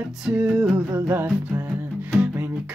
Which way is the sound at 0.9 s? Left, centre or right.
Right.